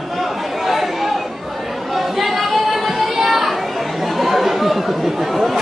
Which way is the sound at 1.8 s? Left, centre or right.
Centre.